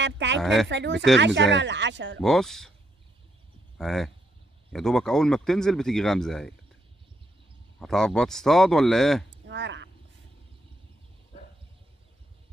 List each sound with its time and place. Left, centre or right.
0.0 s speech: right
0.4 s speech: centre
0.7 s speech: right
2.1 s speech: centre
3.7 s speech: centre
7.8 s speech: centre
9.5 s speech: right